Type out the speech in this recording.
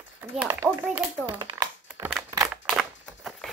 Yeah, open the door.